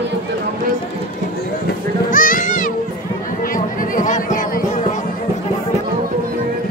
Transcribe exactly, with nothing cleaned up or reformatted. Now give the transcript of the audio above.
সেখানে।